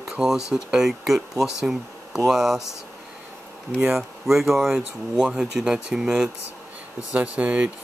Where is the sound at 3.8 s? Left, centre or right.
Centre.